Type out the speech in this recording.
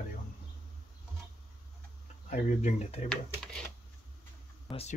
I will bring the table. As you